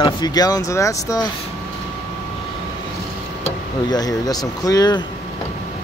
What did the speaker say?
A few gallons of that stuff. What do we got here? We got some clear.